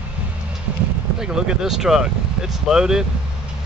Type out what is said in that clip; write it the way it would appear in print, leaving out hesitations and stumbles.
Take a look at this truck. It's loaded.